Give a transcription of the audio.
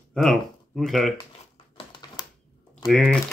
Oh, okay. Yeah.